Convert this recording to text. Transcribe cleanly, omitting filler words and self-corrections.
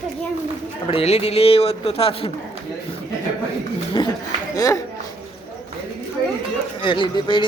આપણે એલઈડી લઈ આવ્યો હોત તો થાત. હે, એલઈડી પડી.